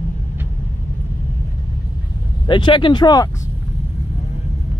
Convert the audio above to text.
They checking trunks.